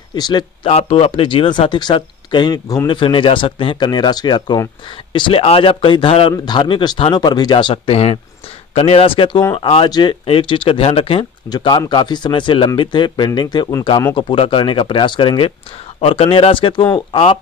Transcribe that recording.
इसलिए आप अपने जीवन साथी के साथ कहीं घूमने फिरने जा सकते हैं कन्या राशि के जातकों। इसलिए आज आप कहीं धार्मिक स्थानों पर भी जा सकते हैं। कन्या राशि के जातकों, आज एक चीज़ का ध्यान रखें, जो काम काफ़ी समय से लंबित थे, पेंडिंग थे, उन कामों को पूरा करने का प्रयास करेंगे। और कन्या राशि के जातकों, आप